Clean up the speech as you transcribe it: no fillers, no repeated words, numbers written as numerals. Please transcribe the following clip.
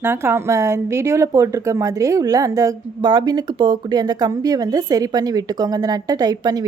நான் வீடியோவில் போட்டிருக்க மாதிரியே உள்ள அந்த பாபினுக்கு போகக்கூடிய அந்த கம்பியை வந்து சரி பண்ணி விட்டுக்கோங்க. அந்த நட்டை டைட் பண்ணி.